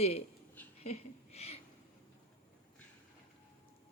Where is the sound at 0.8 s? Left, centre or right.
Left.